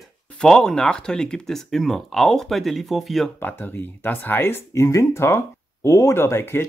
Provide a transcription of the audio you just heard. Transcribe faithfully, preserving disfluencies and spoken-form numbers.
Vor- und Nachteile gibt es immer, auch bei der LiFePO vier Batterie. Das heißt, im Winter oder bei Kälte